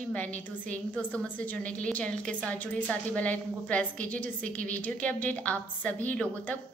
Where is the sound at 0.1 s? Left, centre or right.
Left.